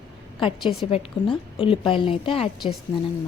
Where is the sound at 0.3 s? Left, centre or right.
Left.